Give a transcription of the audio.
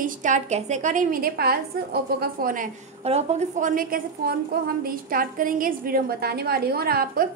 Restart कैसे करें। मेरे पास ओप्पो का फ़ोन है और ओप्पो के फ़ोन में कैसे फ़ोन को हम रीस्टार्ट करेंगे इस वीडियो में बताने वाली हूँ। और आप